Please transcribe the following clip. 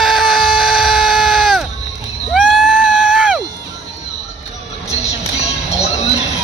Woo!